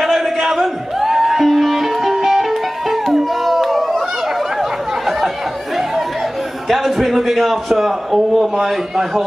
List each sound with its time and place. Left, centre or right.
0.0 s music: centre
4.6 s a sound: centre
6.7 s a man's voice: centre